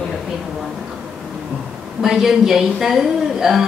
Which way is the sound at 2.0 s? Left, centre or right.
Centre.